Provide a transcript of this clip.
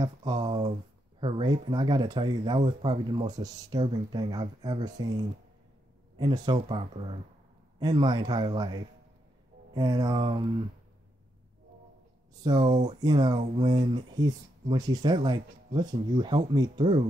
Of her rape, and I gotta tell you, that was probably the most disturbing thing I've ever seen in a soap opera in my entire life. And so, you know, when she said, like, listen, you helped me through.